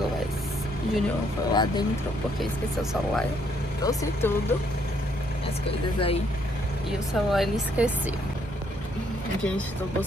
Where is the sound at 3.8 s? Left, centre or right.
Centre.